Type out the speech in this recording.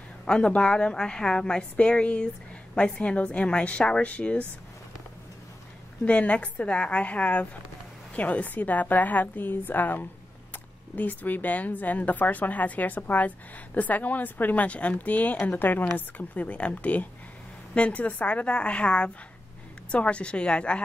On the bottom, I have my Sperrys, my sandals, and my shower shoes. Then next to that, I have, can't really see that, but I have these three bins, and the first one has hair supplies. The second one is pretty much empty, and the third one is completely empty. Then to the side of that, I have, it's so hard to show you guys, I